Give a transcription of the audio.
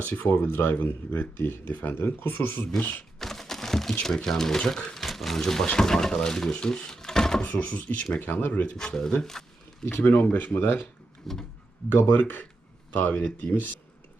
Four Wheel Drive'ın ürettiği Defender'ın kusursuz bir iç mekanı olacak. Daha önce başka markalar biliyorsunuz kusursuz iç mekanlar üretmişlerdi. 2015 model gabarık tabir ettiğimiz.